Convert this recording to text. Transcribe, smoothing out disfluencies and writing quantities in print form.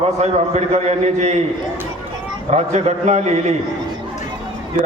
बाबासाहेब आंबेडकर यांनी जी राज्यघटना लिहिली ती.